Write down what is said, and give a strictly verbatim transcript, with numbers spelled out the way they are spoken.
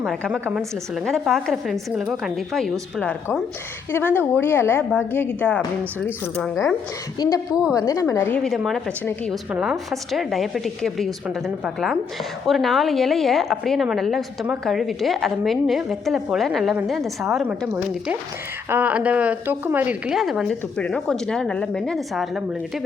மறக்காமல் கமெண்ட்ஸில் சொல்லுங்கள். அதை பார்க்குற ஃப்ரெண்ட்ஸுங்களுக்கும் கண்டிப்பாக யூஸ்ஃபுல்லாக இருக்கும். இது வந்து ஒடியாவில் பாக்யகீதா அப்படின்னு சொல்லி சொல்லுவாங்க. இந்த பூவை வந்து நம்ம நிறைய விதமான பிரச்சனைக்கு யூஸ் பண்ணலாம். ஃபஸ்ட்டு டயபெட்டிக்கு எப்படி யூஸ் பண்ணுறதுன்னு பார்க்கலாம். ஒரு நாலு இலையை அப்படியே நம்ம நல்லா சுத்தமாக கழுவிட்டு அதை மென்று வெத்தலை போல் நல்லா வந்து அந்த சாறு மட்டும் முழுங்கிட்டு அந்த தொக்கு மாதிரி இருக்கு இல்லையா, அதை வந்து துப்பிடணும். கொஞ்ச நேரம் நல்லா மென்று அந்த சாரெல்லாம் முழுங்கிட்டு.